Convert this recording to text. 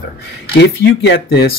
If you get this